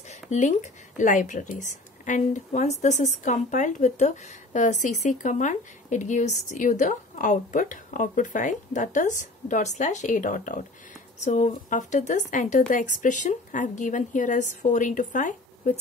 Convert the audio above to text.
link libraries. And once this is compiled with the cc command, it gives you the output file, that is ./a.out. So after this, enter the expression I have given here as 4 into 5 with